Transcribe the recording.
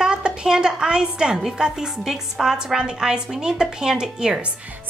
Got the panda eyes done. We've got these big spots around the eyes. We need the panda ears.